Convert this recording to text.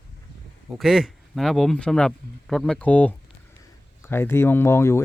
โอเคนะครับผมสำหรับรถแมคโคร ใครที่มองอยู่